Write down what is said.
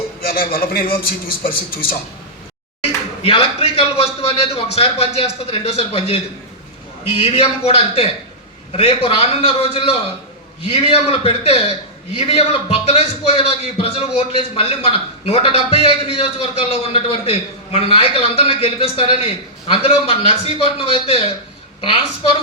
వల్లభనేని వంశీ చూసి పరిస్థితి చూసాం. ఎలక్ట్రికల్ వస్తువు అనేది ఒకసారి పనిచేస్తుంది, రెండోసారి పనిచేయదు. ఈ ఈవీఎం కూడా అంతే. రేపు రానున్న రోజుల్లో ఈవీఎంలు పెడితే ఈవీఎంలు బద్దలేసిపోయేలాగా ఈ ప్రజలు ఓట్లేసి మళ్ళీ మన 175 నియోజకవర్గాల్లో ఉన్నటువంటి మన నాయకులందరినీ గెలిపిస్తారని, అందులో మన నర్సీపట్నం అయితే ట్రాన్స్ఫార్మర్.